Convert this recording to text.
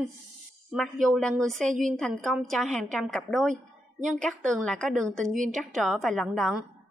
Mặc dù là người xe duyên thành công cho hàng trăm cặp đôi, nhưng Cát Tường lại có đường tình duyên trắc trở và lận đận.